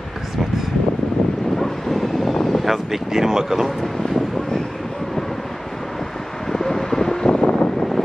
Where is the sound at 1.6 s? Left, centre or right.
Centre.